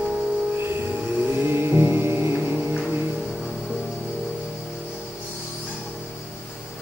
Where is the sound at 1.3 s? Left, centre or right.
Right.